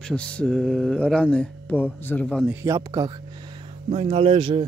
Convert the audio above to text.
Przez rany po zerwanych jabłkach. No i należy